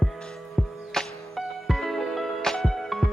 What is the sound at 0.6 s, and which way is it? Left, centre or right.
Music, centre.